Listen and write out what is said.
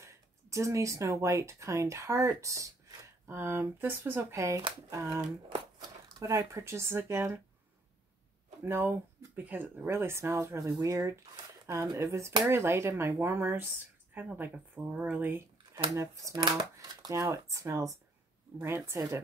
Disney Snow White Kind Heart. This was okay. Would I purchase again? No, because it really smells really weird. It was very light in my warmers, kind of like a florally kind of smell. Now it smells rancid.